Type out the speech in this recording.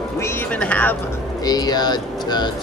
We even have a